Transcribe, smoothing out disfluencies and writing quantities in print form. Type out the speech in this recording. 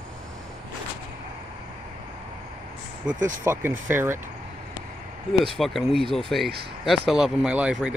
With this fucking ferret. Look at this fucking weasel face. That's the love of my life right there.